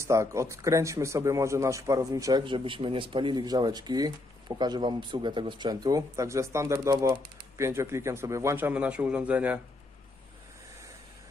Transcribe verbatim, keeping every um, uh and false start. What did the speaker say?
Tak, odkręćmy sobie może nasz parowniczek, żebyśmy nie spalili grzałeczki. Pokażę Wam obsługę tego sprzętu. Także standardowo pięcioklikiem sobie włączamy nasze urządzenie.